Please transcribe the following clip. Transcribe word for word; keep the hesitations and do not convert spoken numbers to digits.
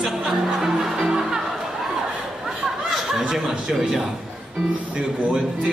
来，先嘛秀一下这个国这。